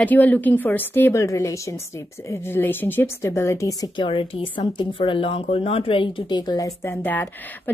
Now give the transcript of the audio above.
That you are looking for a stable relationship, stability, security, something for a long haul, not ready to take less than that. But